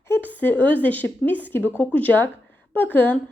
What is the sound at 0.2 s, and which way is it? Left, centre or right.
A woman's voice, left.